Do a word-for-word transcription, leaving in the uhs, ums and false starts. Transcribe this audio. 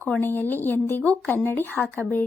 ಕೋಣೆಯಲ್ಲಿ ಎಂದಿಗೂ ಕನ್ನಡಿ ಹಾಕಬೇಡಿ.